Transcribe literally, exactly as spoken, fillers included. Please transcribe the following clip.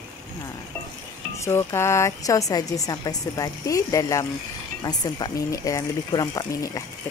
Ha. So kacau saja sampai sebati dalam masa empat minit, dalam lebih kurang empat minit lah kita.